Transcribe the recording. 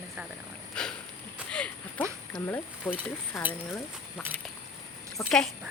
സാധനമാണ്. അപ്പോൾ നമ്മൾ പോയിട്ട് സാധനങ്ങൾ വാങ്ങട്ടെ. ഓക്കെ.